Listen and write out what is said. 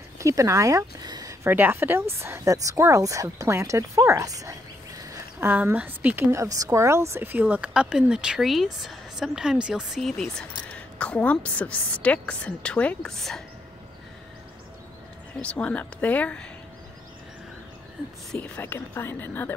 Keep an eye out for daffodils that squirrels have planted for us. Speaking of squirrels, if you look up in the trees, sometimes you'll see these clumps of sticks and twigs. There's one up there. Let's see if I can find another.